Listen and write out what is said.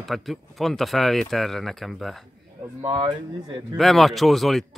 Hát pont a felvételre nekem be. Már izét Bemacsózol itt.